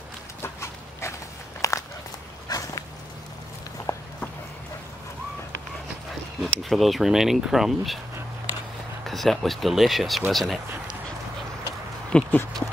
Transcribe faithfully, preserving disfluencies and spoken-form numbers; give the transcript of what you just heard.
Looking for those remaining crumbs, 'cause that was delicious, wasn't it?